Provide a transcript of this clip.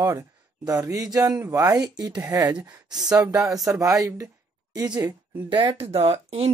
और the reason why it has survived is that the